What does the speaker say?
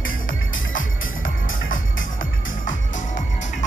(no speech)